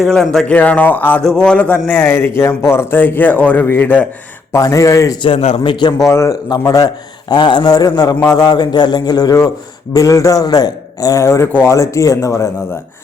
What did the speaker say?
എന്തൊക്കെയാണോ അതുപോലെ തന്നെ ആയിരിക്കും പുറത്തേക്ക് ഒരു വീട് പണി കഴിച്ച് നിർമ്മിക്കുമ്പോൾ നമ്മുടെ ഒരു നിർമ്മാതാവിന്റെ അല്ലെങ്കിൽ ഒരു ബിൽഡറുടെ ഒരു ക്വാളിറ്റി എന്ന് പറയുന്നത്.